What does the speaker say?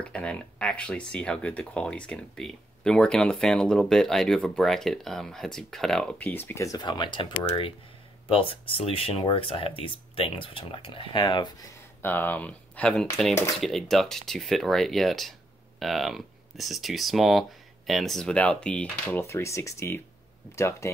And then actually see how good the quality is going to be. Been working on the fan a little bit. I do have a bracket. Had to cut out a piece because of how my temporary belt solution works. I have these things, which I'm not going to have. Haven't been able to get a duct to fit right yet. This is too small, and this is without the little 360 ducting.